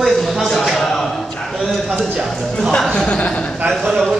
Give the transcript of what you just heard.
为什么它是假的？对对，它是假的。好，来，同学问。